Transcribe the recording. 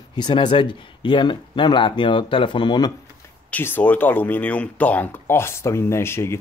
Hiszen ez egy ilyen, nem látni a telefonomon, csiszolt alumínium tank, azt a mindenségit.